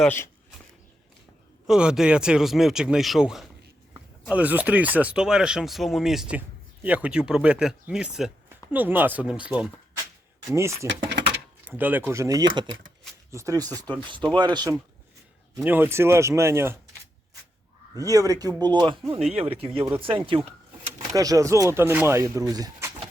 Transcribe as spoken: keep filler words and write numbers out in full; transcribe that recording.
Аж. О, де я цей розмивчик знайшов. Але зустрівся з товаришем в своєму місті. Я хотів пробити місце. Ну, в нас, одним словом, в місті. Далеко вже не їхати. Зустрівся з то- з товаришем. В нього ціла жменя євриків було. Ну, не євриків, євроцентів. Каже, а золота немає, друзі.